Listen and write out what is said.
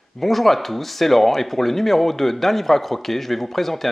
Bonjour à tous, c'est Laurent et pour le numéro 2 d'Un livre à croquer, je vais vous présenter